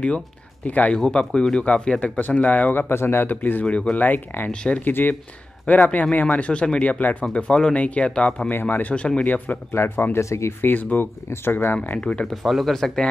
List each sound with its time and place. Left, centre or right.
0.7 s speech: left
0.9 s speech: centre
2.9 s speech: left
3.3 s speech: left
4.5 s speech: centre
4.8 s speech: left
7.3 s speech: centre
8.5 s speech: left
9.7 s speech: left
10.1 s speech: left
10.6 s speech: left
11.2 s speech: left
12.0 s speech: centre
12.4 s speech: centre